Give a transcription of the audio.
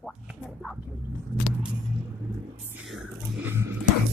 What?